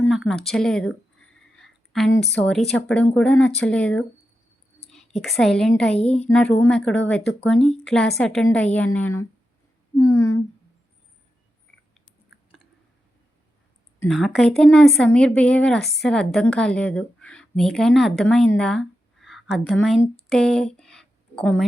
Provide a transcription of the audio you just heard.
నాకు నచ్చలేదు. And sorry చెప్పడం కూడా నచ్చలేదు. ఇక సైలెంట్ అయ్యి నా రూమ్ ఎక్కడో వెతుక్కొని క్లాస్ అటెండ్ అయ్యాను నేను. నాకైతే నా సమీర్ బిహేవియర్ అస్సలు అర్థం కాలేదు. మీకైనా అర్థమైందా? అర్థమైతే కామెంట్.